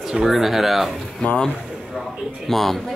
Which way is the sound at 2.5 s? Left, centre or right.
Centre.